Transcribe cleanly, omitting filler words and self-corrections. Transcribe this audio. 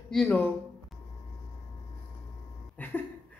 You know.